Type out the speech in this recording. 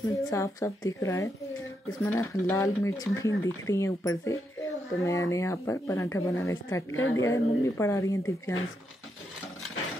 साफ साफ दिख रहा है, इसमें ना लाल मिर्च भी दिख रही है ऊपर से। तो मैंने यहाँ पर पराठा बनाना स्टार्ट कर दिया है। मम्मी पढ़ा रही हैं दिव्यांश को।